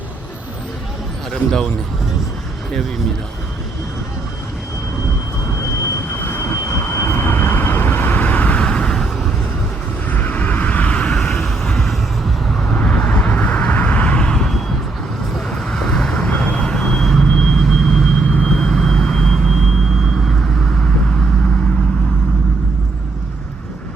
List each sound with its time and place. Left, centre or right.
1.3 s a man's voice: centre
6.1 s vehicle: left
8.6 s vehicle: centre
10.1 s vehicle: left
11.1 s vehicle: centre
12.6 s vehicle: centre
17.2 s a sound: centre
18.3 s vehicle: centre